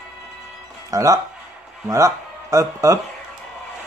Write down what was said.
Voilà. Voilà. Hop, hop.